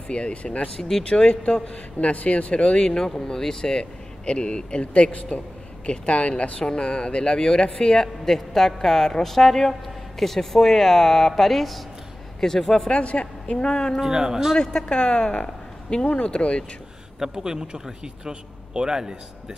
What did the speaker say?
Dice, dicho esto, nací en Serodino, como dice el texto que está en la zona de la biografía, destaca Rosario, que se fue a París, que se fue a Francia, y no destaca ningún otro hecho. Tampoco hay muchos registros orales de